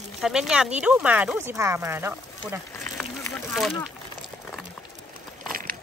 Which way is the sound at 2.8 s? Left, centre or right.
Centre.